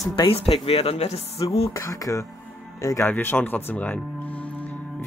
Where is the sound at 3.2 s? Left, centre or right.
Left.